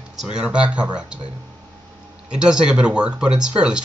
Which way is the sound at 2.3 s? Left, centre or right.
Centre.